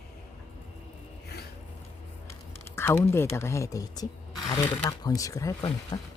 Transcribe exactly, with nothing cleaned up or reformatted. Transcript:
가운데에다가 해야 되겠지? 아래로 막 번식을 할 거니까.